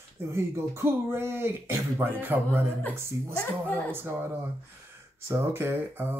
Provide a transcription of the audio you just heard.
They go, here you go, Coolrag. Everybody come running and see what's going on, what's going on. So, okay.